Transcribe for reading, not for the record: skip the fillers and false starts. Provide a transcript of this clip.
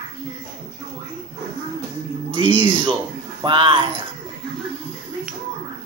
Diesel. Fire.